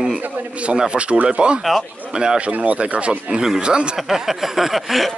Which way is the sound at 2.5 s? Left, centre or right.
Right.